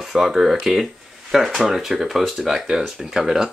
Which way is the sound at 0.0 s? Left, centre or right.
Centre.